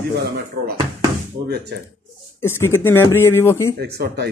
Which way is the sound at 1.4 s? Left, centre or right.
Right.